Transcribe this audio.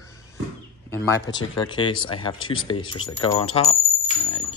In my particular case, I have two spacers that go on top, and I